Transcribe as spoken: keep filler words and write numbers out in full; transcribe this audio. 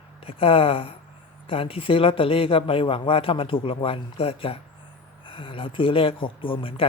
แต่ก็ การที่ซื้อลอตเตอรี่ก็ไปหวังว่าถ้ามันถูกรางวัลก็จะ เราซื้อเลขหกตัวเหมือนกัน